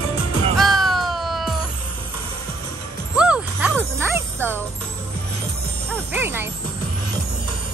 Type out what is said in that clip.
Oh! Whew, that was nice though. That was very nice.